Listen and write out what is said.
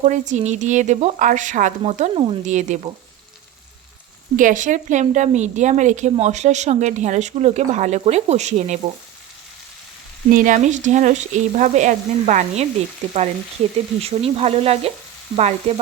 করে চিনি দিয়ে দেব আর স্বাদ মতো নুন দিয়ে দেব। গ্যাসের ফ্লেমটা মিডিয়ামে রেখে মশলার সঙ্গে ঢেঁড়সগুলোকে ভালো করে কষিয়ে নেব। নিরামিষ ঢেঁড়স এইভাবে একদিন বানিয়ে দেখতে পারেন, খেতে ভীষণই ভালো লাগে। বাড়িতে।